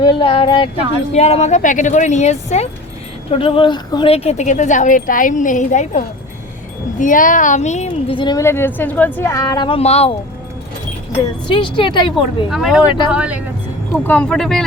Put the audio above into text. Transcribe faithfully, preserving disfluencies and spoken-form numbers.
আর একটা কি পেয়ারা মাখা প্যাকেটে করে নিয়ে এসছে, টোটো করে খেতে খেতে যাবে, টাইম নেই তাই তো। দিয়া আমি দুজনে মিলে ড্রেস চেঞ্জ করেছি, আর আমার মাও সৃষ্টি এটাই পরবে। ও আমার এটা খুব ভালো লেগেছে, খুব কমফোর্টেবল।